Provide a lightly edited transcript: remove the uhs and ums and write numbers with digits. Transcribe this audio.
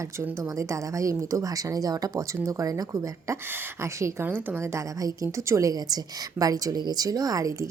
তার জন্য তোমাদের দাদাভাই এমনিতেও ভাসানে যাওয়াটা পছন্দ করে না খুব একটা, আর সেই কারণে তোমাদের দাদাভাই কিন্তু চলে গেছে, বাড়ি চলে গেছিলো। আর এদিকে।